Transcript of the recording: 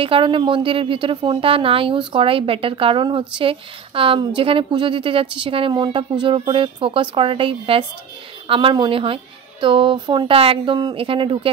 এই কারণে মন্দিরের ভিতরে ফোনটা না ইউজ করাই বেটার। কারণ হচ্ছে যেখানে পুজো দিতে যাচ্ছি সেখানে মনটা পুজোর ওপরে ফোকাস করাটাই বেস্ট আমার মনে হয়। তো ফোনটা একদম এখানে ঢুকে।